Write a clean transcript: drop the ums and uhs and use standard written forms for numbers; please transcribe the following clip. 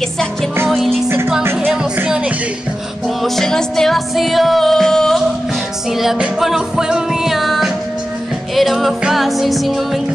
Que seas quien movilice todas mis emociones. Como lleno este vacío. Si la culpa no fue mía, era más fácil si no me.